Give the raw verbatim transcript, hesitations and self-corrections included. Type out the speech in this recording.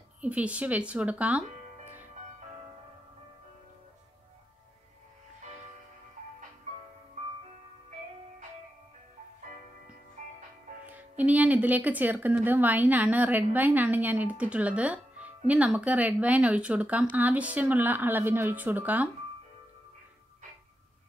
ഈ ഫിഷ് വെച്ച് കൊടുക്കാം. ഇനി ഞാൻ ഇതിലേക്ക് ചേർക്കുന്നത് വൈനാണ്. റെഡ് വൈനാണ് ഞാൻ എടുത്തിട്ടുള്ളത്. ഇനി നമുക്ക് റെഡ് വൈൻ ഒഴിച്ചു കൊടുക്കാം. ആവശ്യമുള്ള അളവിന് ഒഴിച്ചു കൊടുക്കാം.